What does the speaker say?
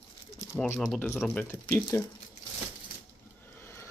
Можна буде зробити піти.